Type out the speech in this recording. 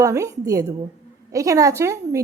আমি দিয়ে দেবো। এখানে আছে।